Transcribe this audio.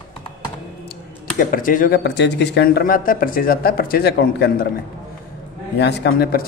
ठीक है, परचेज हो गया। परचेज किसके अंडर में आता है, परचेज आता है परचेज अकाउंट के अंदर में। यहाँ से हमने।